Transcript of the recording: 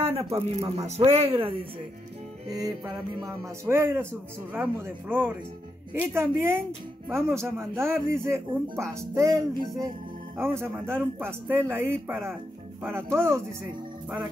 Para mi mamá suegra, dice. Para mi mamá suegra su ramo de flores. Y también vamos a mandar, dice, un pastel, dice. Vamos a mandar un pastel ahí para todos, dice. Para